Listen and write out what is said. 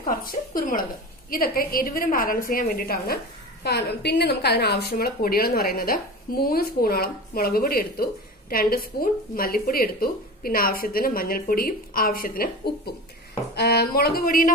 കുറച്ച് കുരുമുളക്. ഇതൊക്കെ എരിവിന് ബാലൻസ് ചെയ്യാൻ വേണ്ടിയിട്ടാണ്. കാരണം പിന്നെ നമുക്ക് അതിനാവശ്യമുള്ള പൊടികളെന്ന് പറയുന്നത് 3 സ്പൂണോളം മുളക് പൊടി എടുത്തു, 2 സ്പൂൺ മല്ലിപ്പൊടി എടുത്തു, പിന്നെ ആവശ്യത്തിന് മഞ്ഞൾപ്പൊടിയും ആവശ്യത്തിന് ഉപ്പും. മുളക് പൊടിയുടെ